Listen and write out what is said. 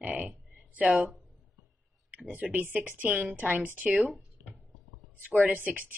Okay, so this would be 16 times 2, square root of 16.